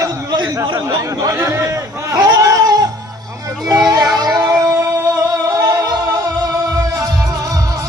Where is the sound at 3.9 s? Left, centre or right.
Right.